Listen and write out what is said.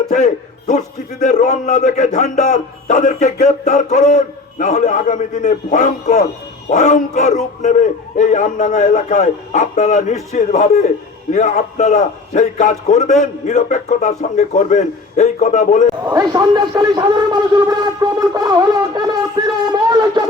দুষ্কৃতীদের রং না দেখে ঝান্ডার, তাদেরকে গ্রেপ্তার করুন, না হলে আগামী দিনে ভয়ঙ্কর ভয়ঙ্কর রূপ নেবে এই আমডাঙ্গা এলাকায়। আপনারা নিশ্চিতভাবে আপনারা সেই কাজ করবেন, নিরপেক্ষতার সঙ্গে করবেন, এই কথা বলে। এই সন্দেশখালী সাধারণ মানুষের উপরে আক্রমণ করা হলো কেন? তৃণমূল।